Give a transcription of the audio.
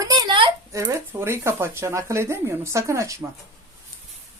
Ne lan? Evet, orayı kapatacaksın. Akıl edemiyorsun. Sakın açma.